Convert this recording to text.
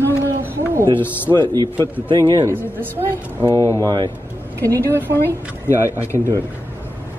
No little hole. There's a slit. You put the thing in. Is it this way? Oh my. Can you do it for me? Yeah, I can do it.